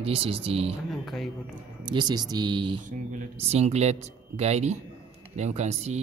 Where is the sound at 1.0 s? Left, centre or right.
Centre.